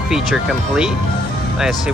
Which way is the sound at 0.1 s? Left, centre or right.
Centre.